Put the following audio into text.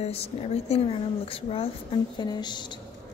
And everything around him looks rough, unfinished.